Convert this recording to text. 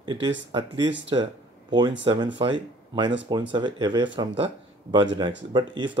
It is at least 0.75 minus 0.7 away from the budget axis. But if the